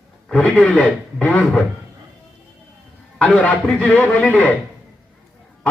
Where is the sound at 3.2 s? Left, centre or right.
Centre.